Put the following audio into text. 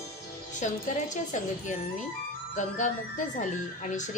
शंकराच्या संगतीने गंगा मुग्ध झाली आणि श्री.